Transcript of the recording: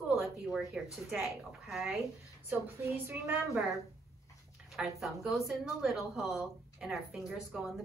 If you were here today, okay? So please remember, our thumb goes in the little hole and our fingers go in the